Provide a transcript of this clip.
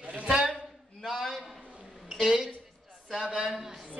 10, 9, 8, 7.